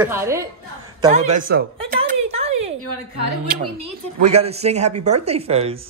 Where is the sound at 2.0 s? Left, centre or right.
Centre.